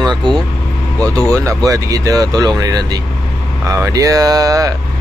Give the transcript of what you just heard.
Aku buat turun, tak apa, nanti kita tolong dia nanti. Dia.